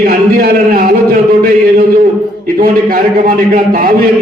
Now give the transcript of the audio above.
అందియాలనే ఆలోచనతోటే ఈ రోజు ఇటువంటి కార్యక్రమాన్ని ఇక్కడ తావు.